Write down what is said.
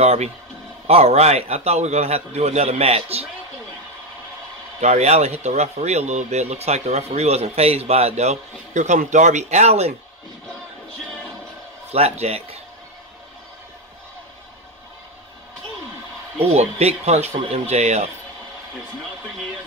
Darby. Alright, I thought we were going to have to do another match. Darby Allin hit the referee a little bit. Looks like the referee wasn't fazed by it, though. Here comes Darby Allin. Flapjack. Oh, a big punch from MJF.